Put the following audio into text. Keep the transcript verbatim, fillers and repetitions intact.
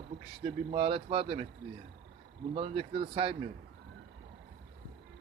Bu kişide bir maharet var demektir yani. Bundan öncekileri saymıyorum.